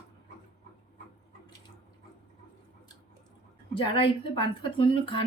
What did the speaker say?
যারা এইভাবে পান্তা ভাত কোনোদিনও খান।